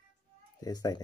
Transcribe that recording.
เทใส่ใน